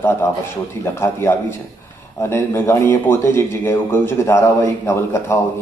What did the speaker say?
હતા, વર્ષોથી લખાતી આવી છે. અને મેઘાણીએ પોતે જ એક જગ્યાએ એવું કહ્યું છે કે ધારાવાહિક નવલકથાઓની.